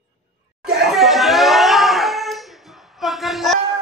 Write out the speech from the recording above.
पकड़।